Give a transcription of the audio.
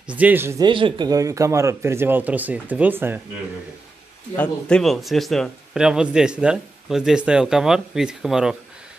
Здесь же Комар переодевал трусы. Ты был с нами? Не. Я был. Ты был? Смешно. Прям вот здесь, да? Вот здесь стоял комар, Витька Комаров.